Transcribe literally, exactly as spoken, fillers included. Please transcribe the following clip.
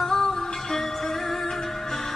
언제든.